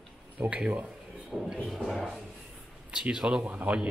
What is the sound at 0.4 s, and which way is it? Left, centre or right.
Speech, right.